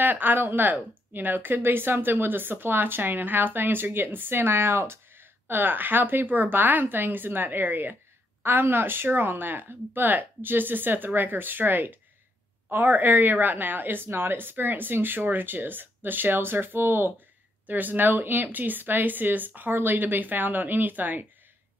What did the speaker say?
I don't know. You know, could be something with the supply chain and how things are getting sent out, how people are buying things in that area. I'm not sure on that, but just to set the record straight, our area right now is not experiencing shortages. The shelves are full. There's no empty spaces hardly to be found on anything.